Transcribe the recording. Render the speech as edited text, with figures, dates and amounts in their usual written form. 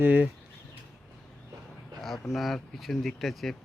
আপনার পিছন দিকটা যে।